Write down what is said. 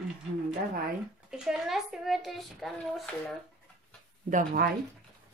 Угу, давай. Еще одна веточка нужна. Давай.